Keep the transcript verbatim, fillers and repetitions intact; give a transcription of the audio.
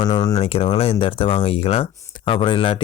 பண்ணணும்னு நினைக்கிறவங்களாம் இந்த இடத்த வாங்கிக்கலாம். அப்புறம் இல்லாட்டி.